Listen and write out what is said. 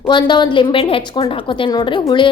ಒಂದು ಲಿಂಬೆಹಣ್ಣು ಹೆಚ್ಕೊಂಡು ಹಾಕೋತೇನೆ ನೋಡ್ರಿ. ಹುಳಿ.